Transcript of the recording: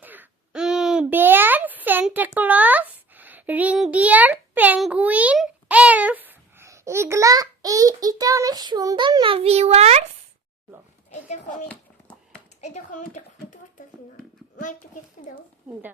Bear, Santa Claus, reindeer, penguin, elf. এগুলা এটা অনেক সুন্দর না ভিউয়ার্স? এই দেখো, আমি এটা খুলতে পারতেছি না। মা, একটু কিছু দাও। দাও।